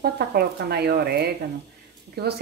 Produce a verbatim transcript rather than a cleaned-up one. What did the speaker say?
Pode estar colocando aí orégano, o que você